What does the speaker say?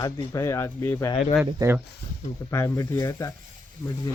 હાર્દિકભાઈ આજ બે ભાઈ હારે હારે હતા, કેમ કે ભાઈ મઢી હતા, મઢી.